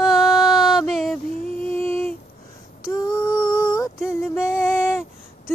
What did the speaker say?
में भी तू दिल में।